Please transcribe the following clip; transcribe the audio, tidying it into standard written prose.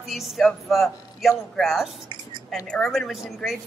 Northeast of Yellowgrass, and Erwin was in grade